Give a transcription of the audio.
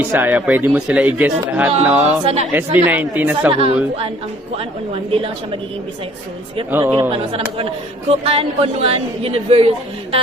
Bisaya, pwede mo sila i-guess lahat, no? SB19 na sa Sana whole. Ang Kuan on One, hindi lang siya magiging Bisaya soon. Siguro pagdating ng panahon, sana magkaroon na Kuan on One Universe.